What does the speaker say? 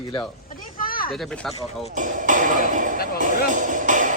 ดีแล้ว สวัสดีค่ะ เดี๋ยวจะไปตัดออกเอา ตัดออกเรื่อง